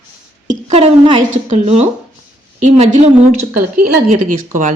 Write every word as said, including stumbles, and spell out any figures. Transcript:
ఇక్కడ ఉన్న ఐదు చుక్కల్లో ఈ మధ్యలో మూడు చుక్కలకి ఇలా గీత గీసుకోవాలి.